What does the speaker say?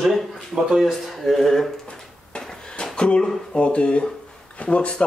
Bo to jest król od Workstar.